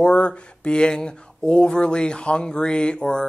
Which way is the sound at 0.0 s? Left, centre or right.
Left.